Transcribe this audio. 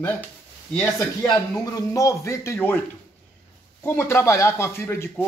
Né? E essa aqui é a número 98. Como trabalhar com a fibra de coco?